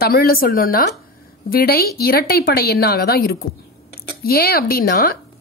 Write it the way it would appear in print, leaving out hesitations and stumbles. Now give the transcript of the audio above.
தமிழ்ல சொல்லணும்னா விடை இரட்டைப்படை எண்ணாக தான் இருக்கும். ஏன் அப்படின்னா